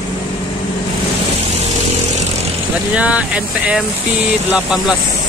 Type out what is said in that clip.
Selanjutnya NPM P18.